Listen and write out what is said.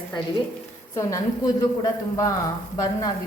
ಇದ್ದೀವಿ. ಸೊ ನನ್ನ ಕೂದಲು ಕೂಡ ತುಂಬ ಬರ್ನ್.